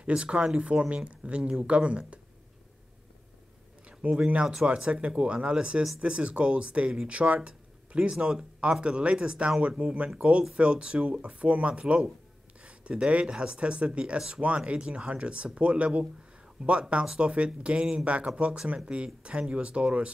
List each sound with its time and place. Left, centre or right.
0.0 s speech: right
4.3 s speech: right